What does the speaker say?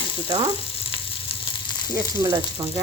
ஊற்றிட்டோம். தீயை சிம்மில் வச்சுக்கோங்க.